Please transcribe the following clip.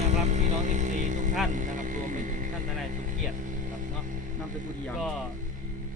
นะครับพี่น้อง FC ทุกท่านนะครับรวมไปถึงท่านทนายสมเกียรติครับเนาะ นามสกุลหยัง ก็